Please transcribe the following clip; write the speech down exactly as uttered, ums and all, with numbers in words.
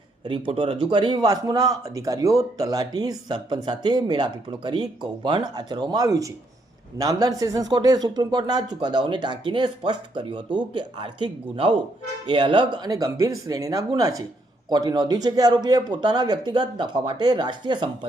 રિપોર્ટો રજૂ કરી વાસ્મોના અધિકારીઓ, તલાટી, સરપંચ સાથે મેળાપીપણું કરી કૌભાંડ આચરવામાં આવ્યું છે. નામદાર સેશન્સ કોર્ટે સુપ્રીમ કોર્ટના ચુકાદાઓને ટાંકીને સ્પષ્ટ કર્યું હતું કે આર્થિક ગુનાઓ એ અલગ અને ગંભીર શ્રેણીના ગુના છે. કોર્ટે નોંધ્યું છે કે આરોપીએ પોતાના વ્યક્તિગત નફા માટે રાષ્ટ્રીય સંપત્તિ.